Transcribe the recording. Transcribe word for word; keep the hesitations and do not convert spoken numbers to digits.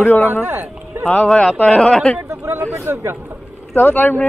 हाँ भाई आता है भाई, तो पूरा लपेट दो उसका। चलो टाइम नहीं।